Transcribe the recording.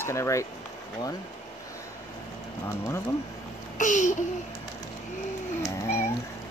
Gonna write one on one of them. And